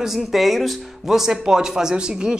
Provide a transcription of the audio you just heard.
Inteiros, você pode fazer o seguinte.